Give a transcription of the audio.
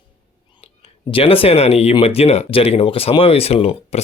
జనసేనాని ఈ మధ్యన జరిగిన ఒక సమావేశంలో.